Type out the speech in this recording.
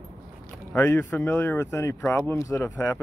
Are you familiar with any problems that have happened?